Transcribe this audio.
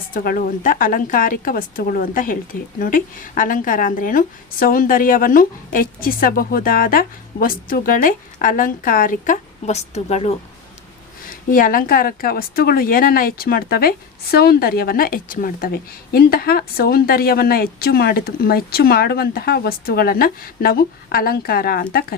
ವಸ್ತುಗಳು ಅಂತ, ಅಲಂಕಾರಿಕ ವಸ್ತುಗಳು ಅಂತ ಹೇಳ್ತೀವಿ. ನೋಡಿ, ಅಲಂಕಾರ ಅಂದ್ರೇನು? ಸೌಂದರ್ಯವನ್ನು ಹೆಚ್ಚಿಸಬಹುದಾದ ವಸ್ತುಗಳೇ ಅಲಂಕಾರಿಕ ವಸ್ತುಗಳು. ಈ ಅಲಂಕಾರಿಕ ವಸ್ತುಗಳು ಏನನ್ನು ಹೆಚ್ಚು ಮಾಡ್ತವೆ? ಸೌಂದರ್ಯವನ್ನು ಹೆಚ್ಚು ಮಾಡ್ತವೆ. ಇಂತಹ ಸೌಂದರ್ಯವನ್ನು ಹೆಚ್ಚು ಮಾಡುವಂತಹ ವಸ್ತುಗಳನ್ನು ನಾವು ಅಲಂಕಾರ ಅಂತ ಕರಿತೀವಿ.